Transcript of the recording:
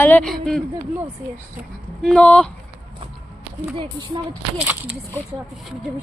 Ale Kurde, w nocy jeszcze. No. Kurde, jakiś nawet pies ci wyskoczy, a ty kurde.